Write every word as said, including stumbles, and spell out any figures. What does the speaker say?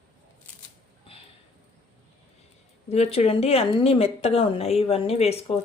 ఇదిగో చూడండి, అన్నీ మెత్తగా ఉన్నాయి. ఇవన్నీ వేసుకోవచ్చు.